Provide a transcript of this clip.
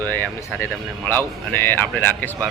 એમની સાથે તમને મળાવું અને આપણે રાકેશ.